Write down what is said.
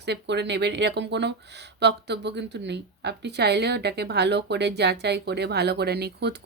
Accept করে নেবেন, এরকম কোনো বক্তব্য কিন্তু নেই। আপনি চাইলে ওটাকে ভালো করে যাচাই করে, ভালো করে নিখুঁত।